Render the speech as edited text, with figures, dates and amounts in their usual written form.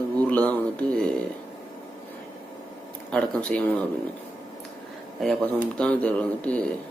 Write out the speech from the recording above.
ஊரில் தான் வந்துட்டு அடக்கம் செய்யணும் அப்படின்னு. ஐயா பசும்பொன் முத்துராமலிங்க தேவர் வந்துட்டு.